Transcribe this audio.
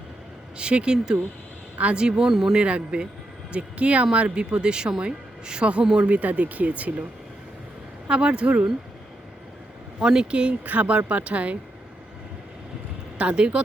সে কিন্তু আজীবন মনে রাখবে যে কে আমার বিপদের সময় সহমর্মিতা দেখিয়েছিল। আবার ধরুন অনেকেই খাবার পাঠায়, তাদের।